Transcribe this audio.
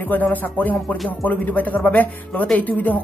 এনেকুৱা ধৰণৰ চাকৰি সম্পৰ্কীয় সকলো ভিডিঅ' পাই থকাৰ বাবে। লগতে এইটো ভিডিঅ'।